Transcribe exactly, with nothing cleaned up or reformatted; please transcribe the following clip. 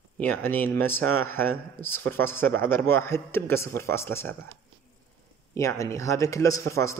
يعني المساحة صفر فاصلة سبعة ضرب واحد تبقى صفر فاصلة سبعة، يعني هذا كله صفر فاصلة.